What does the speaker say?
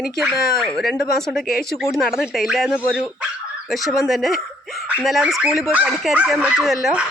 എനിക്ക് 2 മാസം കൊണ്ട് കേശു കൂടി നടന്നിട്ടേ ഇല്ല എന്നപ്പോൾ ഒരു വിഷമം തന്നെ. എന്നാലും അവന് സ്കൂളിൽ പോയി പഠിക്കാതിരിക്കാൻ പറ്റുമല്ലോ.